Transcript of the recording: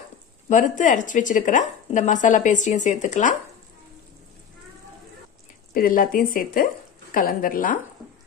வறுத்து அரைச்சி வச்சிருக்கிற இந்த மசாலா பேஸ்டையும் சேர்த்துக்கலாம். இது எல்லாத்தையும் சேர்த்து கலந்துடலாம்.